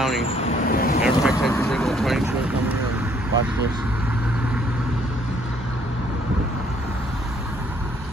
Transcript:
County. Amtrak Texas Signal 24 coming in. Watch this.